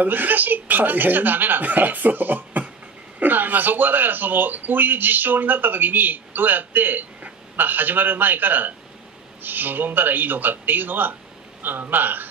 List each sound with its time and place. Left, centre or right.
0.0 s speech: right